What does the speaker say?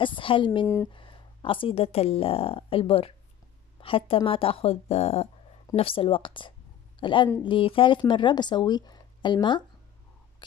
أسهل من عصيدة البر حتى ما تأخذ نفس الوقت. الآن لثالث مرة بسوي الماء.